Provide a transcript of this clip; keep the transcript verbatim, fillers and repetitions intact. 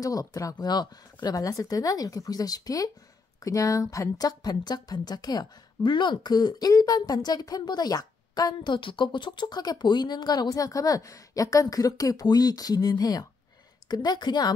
적은 없더라고요. 그래 말랐을 때는 이렇게 보시다시피 그냥 반짝 반짝 반짝해요. 물론 그 일반 반짝이 펜보다 약간 더 두껍고 촉촉하게 보이는가라고 생각하면 약간 그렇게 보이기는 해요. 근데 그냥.